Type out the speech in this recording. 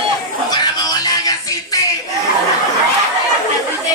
Para mawala ang city!